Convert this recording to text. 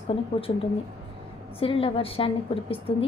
కూర్చుంటుంది. సిరుల వర్షాన్ని కురిపిస్తుంది.